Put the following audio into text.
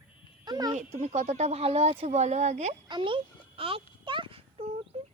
তুমি কতটা ভালো আছো বলো আগে। আমি একটা।